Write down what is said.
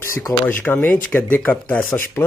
Psicologicamente, que é decapitar essas plantas.